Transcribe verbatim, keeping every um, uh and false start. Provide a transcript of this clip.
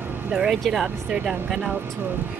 The original Amsterdam Canal Tour.